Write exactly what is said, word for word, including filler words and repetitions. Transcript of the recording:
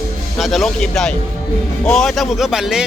น่าจะลงคลิปได้ โอ้ยทั้งหมดก็บันเลง